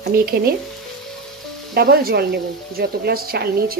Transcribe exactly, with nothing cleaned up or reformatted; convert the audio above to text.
আমি এখানে ডাবল জল নেব, যত গ্লাস চাল নিয়েছি।